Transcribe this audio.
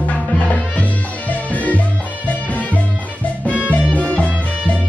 (no speech)